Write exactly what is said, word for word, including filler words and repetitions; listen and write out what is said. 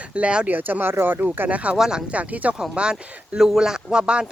แล้วเดี๋ยวจะมารอดูกันนะคะ ว่าหลังจากที่เจ้าของบ้านรู้ละว่าบ้าน